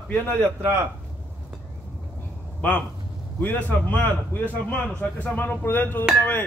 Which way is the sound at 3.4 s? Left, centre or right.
Left.